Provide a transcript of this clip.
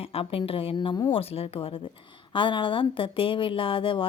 அப்படின்ற எண்ணமும் ஒரு சிலருக்கு வருது. அதனால தான் தேவையில்லாத.